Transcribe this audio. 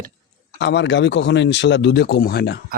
আমার গাভী কখনো ইনশাল্লাহ দুধে কম হয় না।